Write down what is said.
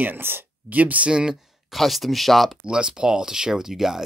Gibson Custom Shop Les Paul to share with you guys.